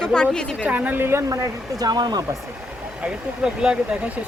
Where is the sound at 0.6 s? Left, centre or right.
Right.